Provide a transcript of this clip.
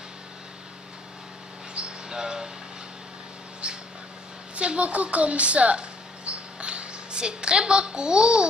C'est beaucoup comme ça. C'est très beaucoup.